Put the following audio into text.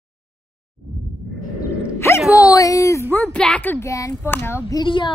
Hey boys, we're back again for another video.